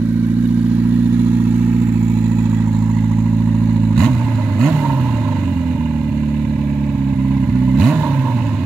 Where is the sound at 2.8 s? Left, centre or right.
Centre.